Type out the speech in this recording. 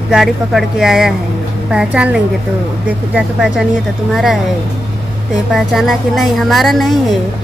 गाड़ी पकड़ के आया है, पहचान लेंगे तो देख जाके पहचानिए तो तुम्हारा है, तो ये पहचाना कि नहीं हमारा नहीं है।